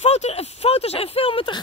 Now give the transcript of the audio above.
Foto's en filmen.